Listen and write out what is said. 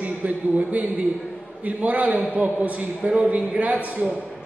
5-2, quindi il morale è un po' così, però ringrazio.